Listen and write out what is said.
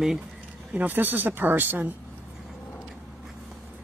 Mean, you know, if this is the person.